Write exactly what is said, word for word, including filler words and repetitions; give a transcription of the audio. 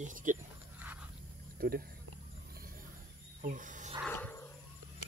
Sikit. Tu dia. Uh.